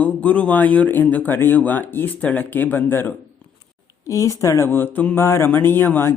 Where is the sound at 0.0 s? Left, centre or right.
Centre.